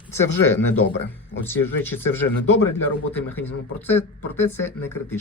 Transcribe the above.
Це вже не добре. Оці речі — це вже не добре для роботи механізму, проте це не критично.